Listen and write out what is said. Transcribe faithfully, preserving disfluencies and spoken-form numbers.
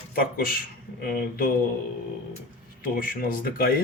Також е, до того, що у нас зникає.